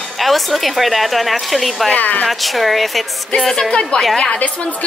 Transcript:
I was looking for that one actually, but not sure if it's good. This is a good one. Yeah, this one's good.